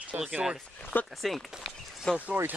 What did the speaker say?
Looking at us. Look, a sink. So story time.